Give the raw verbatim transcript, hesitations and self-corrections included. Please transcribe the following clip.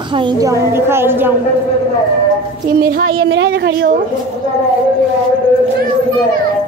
दिखाई जाऊँ दिखाई जाऊँ। ये मेरा ये मेरा इधर खड़ी हो।